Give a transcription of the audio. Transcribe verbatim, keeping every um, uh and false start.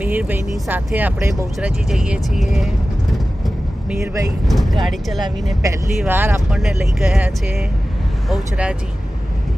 મિહિરભાઈની સાથે આપણે બહુચરાજી જઈએ છીએ. મિહિરભાઈ ગાડી ચલાવીને પહેલી વાર આપણને લઈ ગયા છે બહુચરાજી.